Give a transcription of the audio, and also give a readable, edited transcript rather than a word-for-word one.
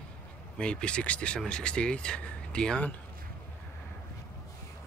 Maybe 67, 68 Dian.